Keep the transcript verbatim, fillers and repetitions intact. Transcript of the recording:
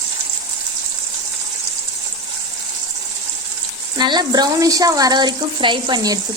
நல்லா ப்ரௌனிஷாக வர வரைக்கும் ஃப்ரை பண்ணி எடுத்து.